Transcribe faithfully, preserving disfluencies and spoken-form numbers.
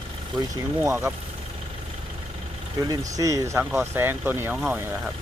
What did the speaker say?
ปุ๋ยขี้งัวกับ จุลินทรีย์สังเคราะห์แสงตัวนี้ของเฮานี่แหละครับ